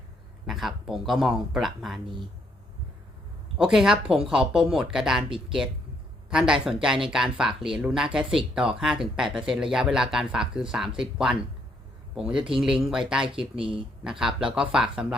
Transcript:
นะครับ ผมก็มองประมาณนี้ โอเคครับ ผมขอโปรโมทกระดาน Bitget ท่านใดสนใจในการฝากเหรียญ Luna Classic ดอก 5-8%ระยะเวลาการฝากคือ 30 วัน ผมก็จะทิ้งลิงก์ไว้ใต้คลิปนี้นะครับ แล้วก็ฝากสำหรับ